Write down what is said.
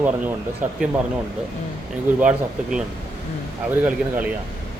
പറഞ്ഞുകൊണ്ട്, സത്യം പറഞ്ഞുകൊണ്ട് എനിക്ക് ഒരുപാട് ശത്രുക്കളുണ്ട്. അവർ കളിക്കുന്ന കളിയാണ്.